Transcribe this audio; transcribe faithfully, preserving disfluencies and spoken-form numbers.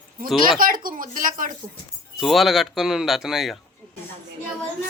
ముద్దుల కొడుకు, ముద్దుల కొడుకు. తువ్వాల కట్టుకొని ఉండు అతనే ఇక.